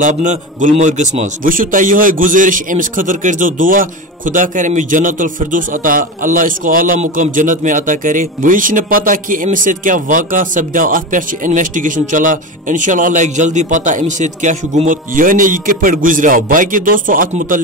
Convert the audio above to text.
لبنہٕ گُلمرگس منٛز۔ وۄنۍ چھُو تۄہہِ یِہوٚے گُزٲرِش، أمِس خٲطرٕ کٔرۍزیو دُعا، خدا کرِ أمِس جنت الفردوس عطا، اللہ اس کو اعلیٰ مقام جنت میں عطا کرے۔ وۄنۍ چھِنہٕ پتہ کہِ أمِس سۭتۍ کیٛاہ واقعہ سپدیو، اتھ پٮ۪ٹھ چھِ انویسٹیگیشن چلان۔ انشاءاللہ لگہِ جلدی پتہ أمِس سۭتۍ کیٛاہ چھُ گوٚمُت، یعنی یہِ کِتھ پٲٹھۍ گُزریو۔ باقی دوستو، اتھ متعلق۔